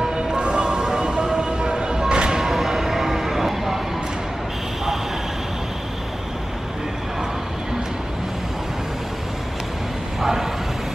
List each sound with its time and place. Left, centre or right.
0.0 s music: right
0.4 s music: right
2.4 s music: centre